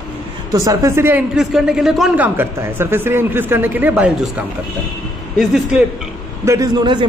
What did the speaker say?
तो surface area increase करने के लिए कौन काम करता है? Surface area increase करने के लिए बाइल जूस काम करता है। Is this clear? That is known as.